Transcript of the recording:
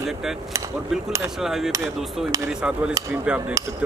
Project है और बिल्कुल नेशनल हाईवे पे है दोस्तों। मेरे साथ वाली स्क्रीन पे आप देख सकते हो।